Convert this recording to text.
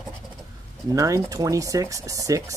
926 6.